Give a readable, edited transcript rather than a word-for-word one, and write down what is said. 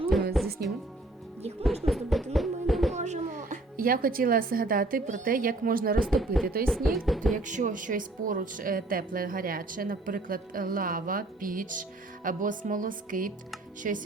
Зі снігу. Їх можна здобути, але ми не можемо. Я хотіла згадати про те, як можна розтопити той сніг. Тобто, якщо щось поруч тепле, гаряче, наприклад, лава, піч або смолоскип, щось.